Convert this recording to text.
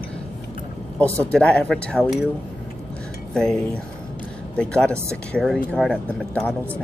Also, did I ever tell you they got a security guard at the McDonald's?